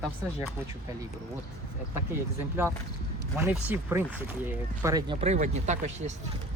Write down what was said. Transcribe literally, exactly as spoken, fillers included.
Та все ж я хочу Калібру. От е, такий екземпляр. Вони всі, в принципі, передньоприводні. Також є.